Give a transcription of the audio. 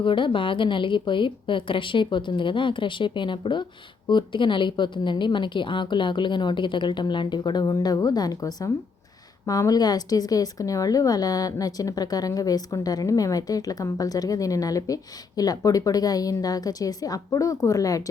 కూడా బాగా నలిగిపోయి క్రష్ అయిపోతుంది కదా, ఆ క్రష్ అయిపోయినప్పుడు పూర్తిగా నలిగిపోతుందండి. మనకి ఆకులు ఆకులుగా నోటికి తగలటం లాంటివి కూడా ఉండవు. దానికోసం మామూలుగా యాస్టీజ్గా వేసుకునే వాళ్ళు వాళ్ళ నచ్చిన ప్రకారంగా వేసుకుంటారండి. మేమైతే ఇట్లా కంపల్సరీగా దీన్ని నలిపి ఇలా పొడి పొడిగా అయ్యిందాకా చేసి అప్పుడు కూరలో యాడ్.